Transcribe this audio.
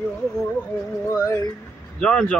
Can can.